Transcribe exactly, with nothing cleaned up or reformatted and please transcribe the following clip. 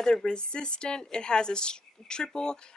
Resistant. It has a triple